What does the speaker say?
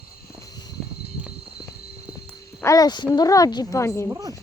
Ale smrodzi po nim.